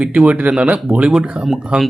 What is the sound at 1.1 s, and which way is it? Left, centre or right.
Speech, centre.